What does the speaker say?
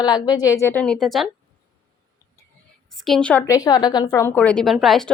লাগবে, যে যেটা নিতে চান স্ক্রিনশট রেখে অর্ডার কনফার্ম করে দিবেন। প্রাইসটা।